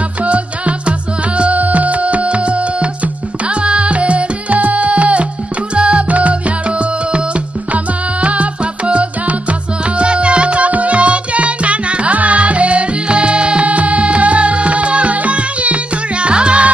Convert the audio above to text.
Ọfuanfon ja kọsua o. Avwanre rhire, Urhobo phiaro, ọmọ ọfuanfon ja kọsua o. Avwanre rhire.